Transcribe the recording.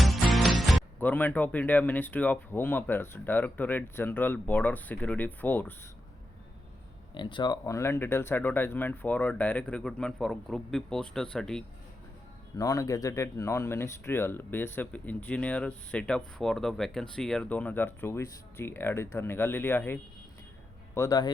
Government of India, Ministry of Home Affairs, Directorate General Border Security Force यांच्या online details advertisement for direct recruitment for Group B पोस्टसाठी non gazetted, non ministerial BSF engineer setup for the vacancy year 2024ची add इथं निघालेली आहे. पद आहे.